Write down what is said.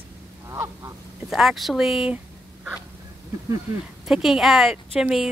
It's actually picking at Jimmy.